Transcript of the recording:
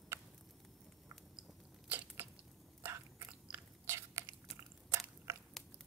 Tick tock, tick tock.